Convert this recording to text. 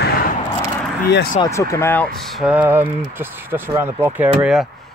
Yes, I took them out just around the block area.